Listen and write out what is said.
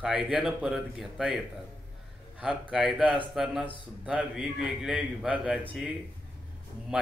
कायद्यानं परत घेता येतात. हा कायदा असताना सुद्धा वेगवेगळ्या विभागाचे.